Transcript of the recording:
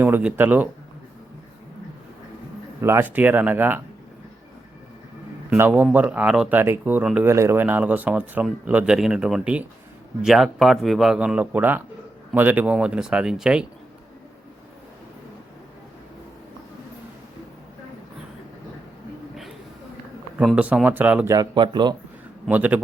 3 గిత్తలు last year అనగా November 6వ తారీఖు 2024 సంవత్సరంలో జరిగినటువంటి జాక్పాట్ విభాగంలో కూడా మొదటి బహుమతిని సాధించాయి. 2 సంవత్సరాలు జాక్పాట్లో మొదటి.